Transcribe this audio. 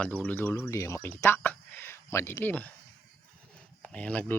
Dulo-dulo, di makita. Madilim. Kaya.